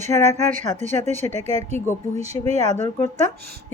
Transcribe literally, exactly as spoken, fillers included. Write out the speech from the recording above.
রাখার সাথে সাথে সেটাকে আর কি গপু হিসেবেই আদর করতাম।